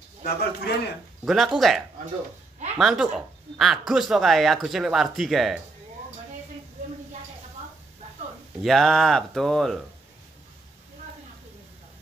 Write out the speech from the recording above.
Bakal durian ya? Nggon aku kae? Mantuk. Mantuk kok. Agus to kae, Agus cilik Wardi kae. Ya, betul.